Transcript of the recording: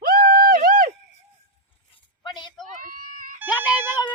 પણ એ તો જા દે પેલો.